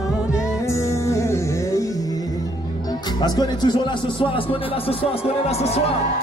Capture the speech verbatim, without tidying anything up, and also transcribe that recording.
Est-ce qu'on est toujours là ce soir? Est-ce qu'on est là ce soir? Est-ce qu'on est là ce soir?